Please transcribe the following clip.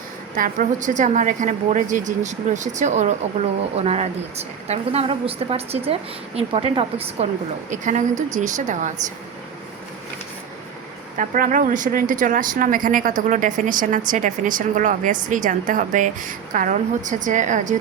তারপর হচ্ছে যে আমার এখানে বোর্ডে যে জিনিসগুলো এসেছে, ওগুলো ওনারা দিয়েছে। তাহলে কিন্তু আমরা বুঝতে পারছি যে ইম্পর্টেন্ট টপিকস কোনগুলো। এখানেও কিন্তু জিনিসটা দেওয়া আছে। তারপর আমরা অনুশীলনীতে চলে আসলাম। এখানে কতগুলো ডেফিনেশন আছে, ডেফিনেশনগুলো অবভিয়াসলি জানতে হবে, কারণ হচ্ছে যে যেহেতু।